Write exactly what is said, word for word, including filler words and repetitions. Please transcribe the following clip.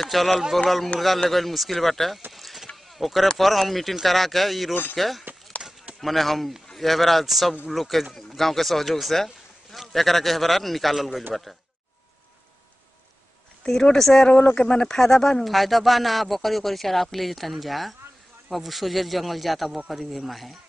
चलल बोलल मुर्दा ले गइल मुश्किल बाटे। ओकरे पर हम मीटिंग करा के ई रोड के माने हम एह बेरा सब लोग के गांव के सहयोग से एकरा के एह बेरा निकालल गइल बाटे। तो ई रोड से रो लोग के माने फायदा बा नु? फायदा बा ना, बकरी उकरी चरा के ले जतनी जा, अब सोझे जंगल जाता बकरी उहे माहे।